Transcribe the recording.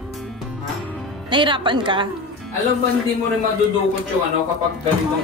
Ha? Nahirapan ka? Alam ba hindi mo rin madudukot yung ano kapag ganitong